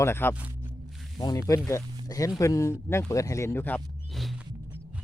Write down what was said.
แหละครับ มองนี่เพิ่นก็เห็นเพิ่นยังเปิดให้เล่นอยู่ครับ